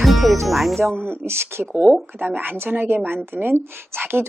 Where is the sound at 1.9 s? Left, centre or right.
Right.